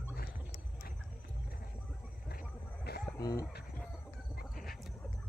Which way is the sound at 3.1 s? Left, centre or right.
Left.